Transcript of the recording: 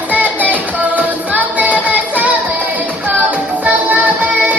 Серденько, знов не веселенько, соловей.